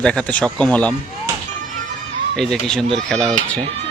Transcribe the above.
দেখাতে সক্ষম হলাম। এই যে কি সুন্দর খেলা হচ্ছে।